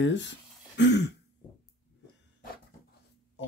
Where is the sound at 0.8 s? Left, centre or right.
Left.